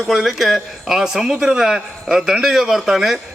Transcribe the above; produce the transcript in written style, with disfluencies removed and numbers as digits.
ಕೊಳ್ಳಲಿಕ್ಕೆ ಆ ಸಮುದ್ರದ ದಂಡೆಗೆ ಬರ್ತಾನೆ.